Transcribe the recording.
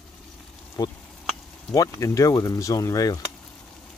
But what you can do with them is unreal.